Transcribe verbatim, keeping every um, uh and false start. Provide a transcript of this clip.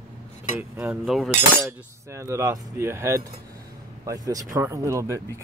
Okay, and over there I just sanded off the head like this part a little bit because